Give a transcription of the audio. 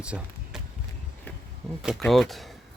Ну, така от.